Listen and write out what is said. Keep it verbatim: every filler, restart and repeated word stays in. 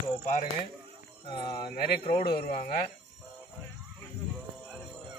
So பாருங்கள், நிறைய crowd வருவாங்க.